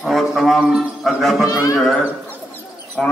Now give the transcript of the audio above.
और तमाम अध्यापक जो है।